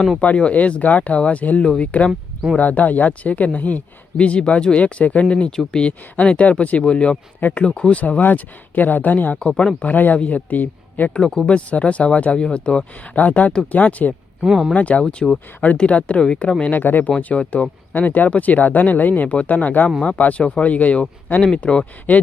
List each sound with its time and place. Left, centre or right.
0.2 s speech: left
5.5 s speech: centre
5.8 s speech: left
8.2 s speech: left
9.5 s speech: centre
9.8 s speech: left
11.1 s speech: centre; by 14.2 s left
14.4 s speech: centre
14.8 s speech: left
16.7 s speech: left